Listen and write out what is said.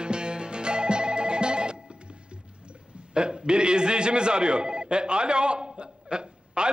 Bir izleyicimiz arıyor. Alo.